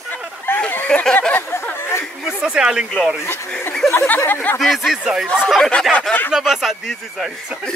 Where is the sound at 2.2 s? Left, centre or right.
Centre.